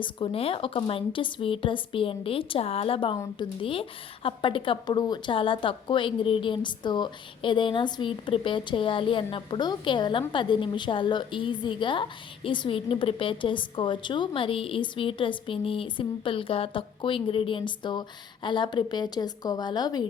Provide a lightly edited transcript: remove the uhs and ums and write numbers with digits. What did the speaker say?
చేసుకునే ఒక మంచి స్వీట్ రెసిపీ అండి. చాలా బాగుంటుంది. అప్పటికప్పుడు చాలా తక్కువ ఇంగ్రీడియంట్స్తో ఏదైనా స్వీట్ ప్రిపేర్ చేయాలి అన్నప్పుడు కేవలం 10 నిమిషాల్లో ఈజీగా ఈ స్వీట్ని ప్రిపేర్ చేసుకోవచ్చు. మరి ఈ స్వీట్ రెసిపీని సింపుల్గా తక్కువ ఇంగ్రీడియంట్స్తో ఎలా ప్రిపేర్ చేసుకోవాలో.